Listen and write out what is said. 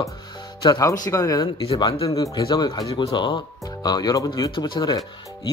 자, 다음 시간에는 이제 만든 그 계정을 가지고서 여러분들 유튜브 채널에